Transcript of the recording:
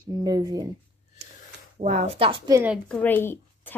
Novian. Wow, that's been a great